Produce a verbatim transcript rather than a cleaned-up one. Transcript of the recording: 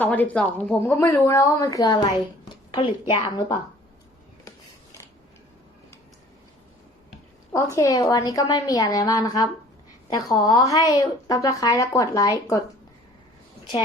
สองพันสิบสอง ผมก็ไม่รู้นะว่ามันคืออะไร ผลิตยางหรือเปล่า โอเค วันนี้ก็ไม่มีอะไรมากนะครับ แต่ขอให้ subscribe และกดไลค์ กด แชร์